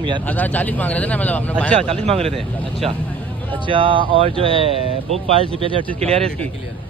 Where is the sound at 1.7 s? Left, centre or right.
Right.